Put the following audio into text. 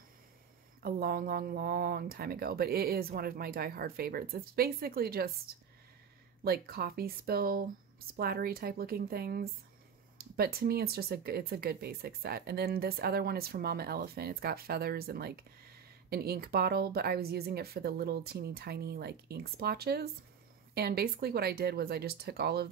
a long, long, long time ago, but it is one of my diehard favorites. It's basically just like coffee spill, splattery type looking things. But to me, it's just a good basic set. And then this other one is from Mama Elephant. It's got feathers and like an ink bottle, but I was using it for the little teeny tiny like ink splotches. And basically what I did was I just took all of